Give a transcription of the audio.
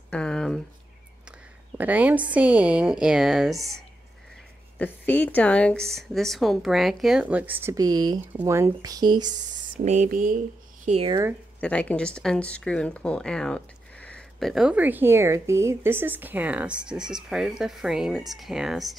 What I am seeing is the Feeddogs, this whole bracket looks to be one piece maybe here that I can just unscrew and pull out. But over here, this is cast. This is part of the frame. It's cast.